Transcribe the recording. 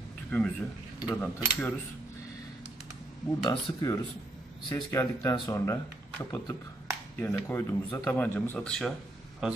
Tüpümüzü buradan takıyoruz. Buradan sıkıyoruz. Ses geldikten sonra kapatıp yerine koyduğumuzda tabancamız atışa hazır.